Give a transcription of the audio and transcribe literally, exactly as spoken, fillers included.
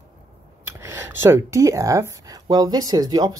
So D F, well, this is the opposite.